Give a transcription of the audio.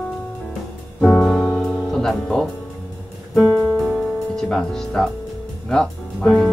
となると、一番下がマイ